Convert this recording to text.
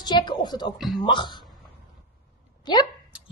Checken of dat ook mag. Yep.